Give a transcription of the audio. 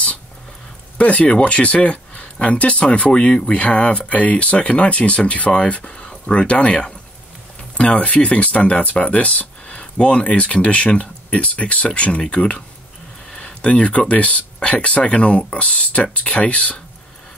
Berthier Watches here, and this time for you we have a circa 1975 Rodania. Now, a few things stand out about this. One is condition, it's exceptionally good. Then you've got this hexagonal stepped case.